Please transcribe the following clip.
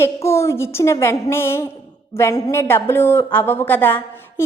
చెక్కు ఇచ్చిన వెంటనే వెంటనే డబ్బులు అవ్వవు కదా.